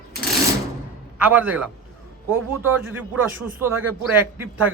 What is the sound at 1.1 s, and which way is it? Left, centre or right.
Speech, centre.